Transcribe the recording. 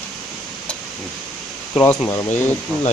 Cross मार मागीर.